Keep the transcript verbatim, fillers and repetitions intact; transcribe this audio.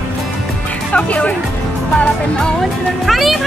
Sok ieu we. Para teh naon cenah. Hani.